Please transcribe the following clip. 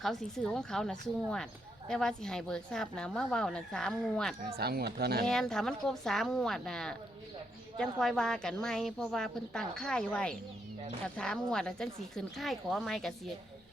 เขาสิซื้อของเขาน่ะซุงวด แต่ว่าสิให้เบิกทรัพย์นะมาเว้าน่ะสามงวด สามงวดเท่านั้น แม่นถ้ามันครบสามงวดน่ะจังค่อยว่ากันใหม่เพราะว่าเพิ่นตั้งค่ายไว้ถ้าสามงวดน่ะจังสิขึ้นค่ายขอใหม่ก็สิ